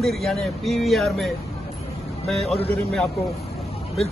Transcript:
यानी PVR में मैं ऑडिटोरियम में आपको।